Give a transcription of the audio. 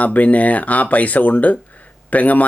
പിന്നെ ആ പൈസ കൊണ്ട് പെങ്ങന്മാർ.